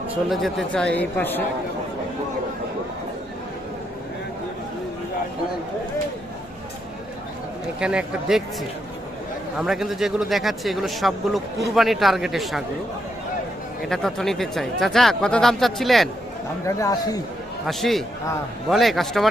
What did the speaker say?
চলে যেতে চাই এই পাশে। এখানে একটা দেখছি আমরা, কিন্তু যেগুলো দেখাচ্ছি এগুলো সবগুলো কুরবানি টার্গেটের সারগুলো। এটা তথ্য নিতে চাই। চাচা, কত দাম চাচ্ছিলেন? দাম জানি 80। 80? হ্যাঁ। বলে কাস্টমার?